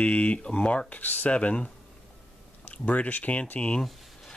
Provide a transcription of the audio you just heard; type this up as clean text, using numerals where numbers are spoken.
The Mark 7 British Canteen.